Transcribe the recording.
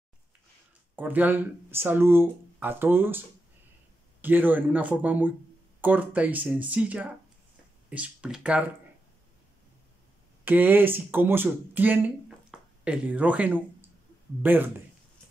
Cordial saludo a todos. Quiero en una forma muy corta y sencilla explicar qué es y cómo se obtiene el hidrógeno verde.